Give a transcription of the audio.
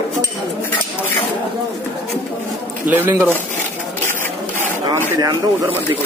Levelling करो। काम पे ध्यान दो, उधर मत देखो।